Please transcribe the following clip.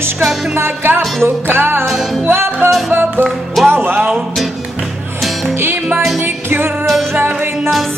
На каблуках. Ва-ба-ба-ба. Вау-вау. І манікюр рожевий на.